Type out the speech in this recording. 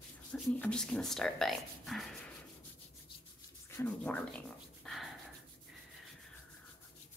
I'm just gonna start by just kind of warming.